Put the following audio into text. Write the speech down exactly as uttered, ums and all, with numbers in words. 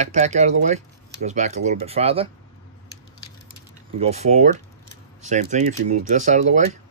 Backpack out of the way, it goes back a little bit farther. We go forward. Same thing if you move this out of the way.